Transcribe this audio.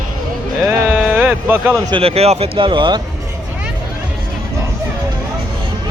Evet, bakalım şöyle kıyafetler var.